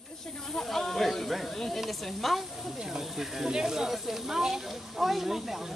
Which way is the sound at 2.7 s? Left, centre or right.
Centre.